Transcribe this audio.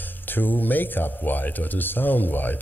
To make up white or to sound white.